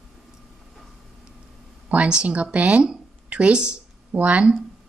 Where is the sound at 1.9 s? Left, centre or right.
Right.